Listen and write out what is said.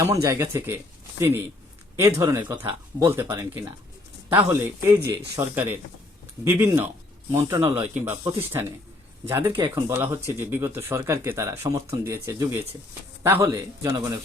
এমন জায়গা থেকে তিনি এ ধরনের কথা বলতে পারেন কিনা? তাহলে এই যে সরকারের বিভিন্ন মন্ত্রণালয় কিংবা প্রতিষ্ঠানে যাদেরকে এখন বলা হচ্ছে যে বিগত সরকারকে তারা সমর্থন দিয়েছে, জুগিয়েছে, তাহলে জনগণের